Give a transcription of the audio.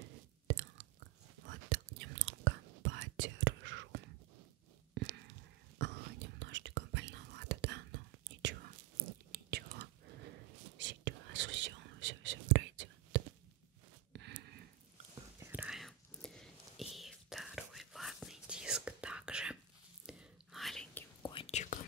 Так, вот так немного подержу. А, немножечко больновато, да, но ничего, ничего. Сейчас все, все, все пройдет. Убираем. И второй ватный диск также маленьким кончиком.